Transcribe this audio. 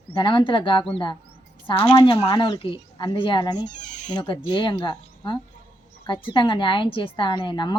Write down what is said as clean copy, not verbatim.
ధనవంతులకు కాకుండా సామాన్య మానవులకి అందజేయాలని నేను ఒక ధ్యేయంగా ఖచ్చితంగా న్యాయం చేస్తా అనే నమ్మకం.